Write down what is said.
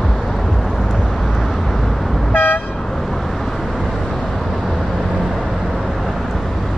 (no speech)